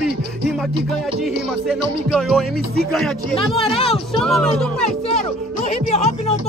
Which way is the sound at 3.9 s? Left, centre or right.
Centre.